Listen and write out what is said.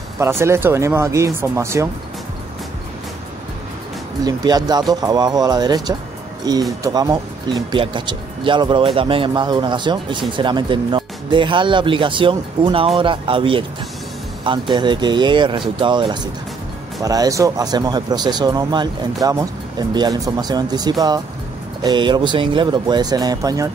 Para hacer esto venimos aquí, información, limpiar datos abajo a la derecha y tocamos limpiar caché. Ya lo probé también en más de una ocasión y sinceramente no. Dejar la aplicación una hora abierta antes de que llegue el resultado de la cita. Para eso hacemos el proceso normal, entramos, enviar la información anticipada. Yo lo puse en inglés, pero puede ser en español.